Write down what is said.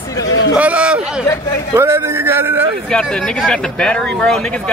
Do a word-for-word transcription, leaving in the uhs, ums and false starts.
Hold on. What that nigga got it up? Niggas got the niggas got the battery, bro. Niggas got.